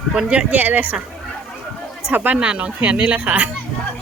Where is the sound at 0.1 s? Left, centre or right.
Centre.